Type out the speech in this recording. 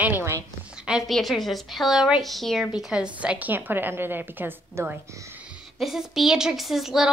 Anyway, I have Beatrix's pillow right here because I can't put it under there because doy. This is Beatrix's little